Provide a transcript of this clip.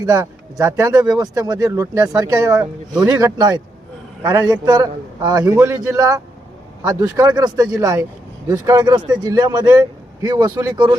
एकदा जात्यांध व्यवस्थेमध्ये लोटण्यासारख्या या दोन्ही घटना आहेत. कारण एकतर हिंगोली जिल्हा हा दुष्काळग्रस्त जिल्हा आहे. दुष्काळग्रस्त जिल्ह्यामध्ये फी वसुली करून.